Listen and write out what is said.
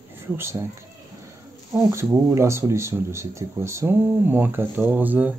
Sur 5. ونكتبو la solution de cette équation, moins 14.